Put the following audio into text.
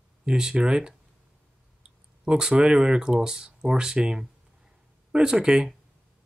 You see, right? Looks very, very close or same, but it's okay.